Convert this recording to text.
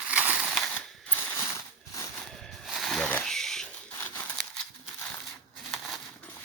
Yavaş.